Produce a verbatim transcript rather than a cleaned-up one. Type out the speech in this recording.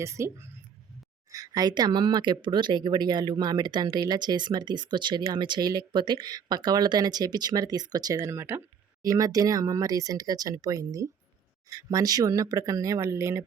చేసి. అయితే అమ్మమ్మ మాకు ఎప్పుడు రేగివడియాలు, మామిడి తండ్రి ఇలా చేసి మరి తీసుకొచ్చేది. ఆమె చేయలేకపోతే పక్క వాళ్ళతో అయినా చేపించి మరి తీసుకొచ్చేది అనమాట. ఈ మధ్యనే అమ్మమ్మ రీసెంట్గా చనిపోయింది. మనిషి ఉన్నప్పుడు కన్నా వాళ్ళు లేనప్పుడు.